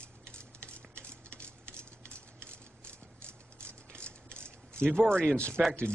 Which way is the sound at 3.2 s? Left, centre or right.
Right.